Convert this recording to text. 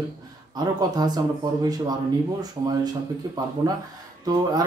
আরও কথা আছে, আমরা পর্ব হিসেবে আরও নিব, সময়ের সাপেক্ষে পারবো না। তো আর।